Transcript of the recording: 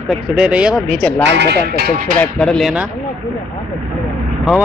तक जुड़े रहिए और नीचे लाल बटन पर सब्सक्राइब कर लेना।